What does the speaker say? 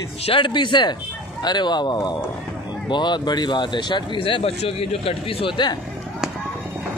Shirt piece है। अरे वाह वाह वाह वाह, बहुत बड़ी बात है। शर्ट पीस है, बच्चों के जो कट पीस होते हैं।